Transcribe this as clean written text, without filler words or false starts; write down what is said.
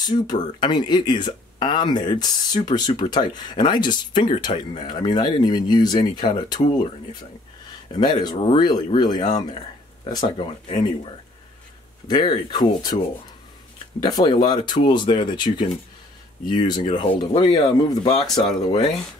Super, I mean, it is on there. It's super, super tight. And I just finger tightened that. I mean, I didn't even use any kind of tool or anything. And that is really, really on there. That's not going anywhere. Very cool tool. Definitely a lot of tools there that you can use and get a hold of. Let me move the box out of the way.